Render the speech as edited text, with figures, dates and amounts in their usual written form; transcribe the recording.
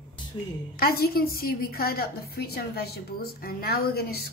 As you can see, we cut up the fruits and vegetables, and now we're going to